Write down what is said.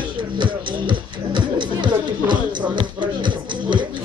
Какие-то у вас проблемы с вращением?